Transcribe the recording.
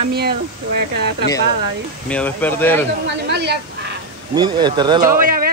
Miedo, que voy a quedar atrapada ahí. Miedo es perder. Un animal y Yo voy a ver.